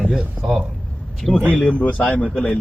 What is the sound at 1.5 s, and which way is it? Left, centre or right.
Speech, left.